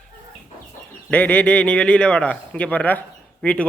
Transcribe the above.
டேய் டேய் டேய், நீ வெளியில் வாடா, இங்கே பாருடா வீட்டுக்கு.